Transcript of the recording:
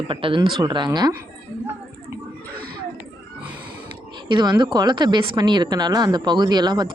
பட்டதுன்னு சொல்கிறாங்க. இது வந்து குளத்தை பேஸ் பண்ணி இருக்கனால அந்த பகுதியெல்லாம்.